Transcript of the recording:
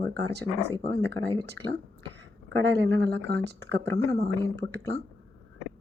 ஒரு கார சட்னி தான் செய்ய போகிறோம். இந்த கடாய் வச்சுக்கலாம். கடாயில் எண்ணெய் நல்லா காஞ்சதுக்கப்புறமா நம்ம ஆனியன் போட்டுக்கலாம்.